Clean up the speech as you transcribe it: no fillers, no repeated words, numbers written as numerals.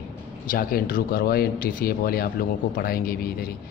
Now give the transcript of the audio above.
जाके इंटरव्यू करवाए, TCF वाले आप लोगों को पढ़ाएंगे भी इधर ही।